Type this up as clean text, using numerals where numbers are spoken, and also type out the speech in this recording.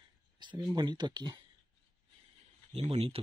Está bien bonito aquí. Bien bonito.